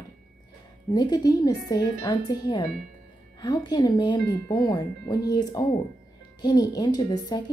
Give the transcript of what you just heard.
Nicodemus saith unto him, How can a man be born when he is old? Can he enter the second